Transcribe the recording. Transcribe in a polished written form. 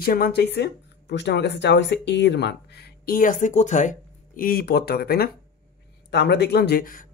কিসের মান চাইছে প্রশ্নে? আমার কাছে চাওয়া হয়েছে এ এর মান। এ আছে কোথায়? এই পদটাতে, তাই না? তা আমরা দেখলাম যে